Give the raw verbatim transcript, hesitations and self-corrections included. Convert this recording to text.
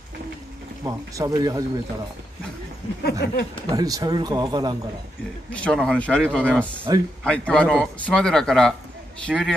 まあ喋り始めたら何喋るかわからんから。貴重なお話ありがとうございます。はい、はい、今日はあの須磨寺からシベリア。